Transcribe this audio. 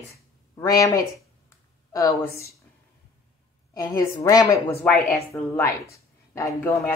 Raiment was white as the light. Now you go in.